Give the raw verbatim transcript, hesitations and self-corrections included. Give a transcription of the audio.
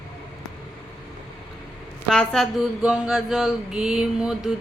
কাঁচা দুধ, গঙ্গা জল, ঘি, মধু।